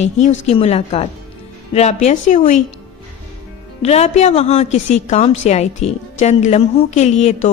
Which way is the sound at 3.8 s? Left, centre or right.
Left.